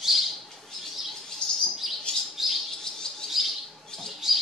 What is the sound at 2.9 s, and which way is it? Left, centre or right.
Bird, centre.